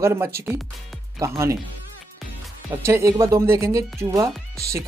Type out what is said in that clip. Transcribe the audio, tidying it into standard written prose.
मगरमच्छ की कहानी। कक्षा 1 व 2 में देखेंगे चूहा शिकार।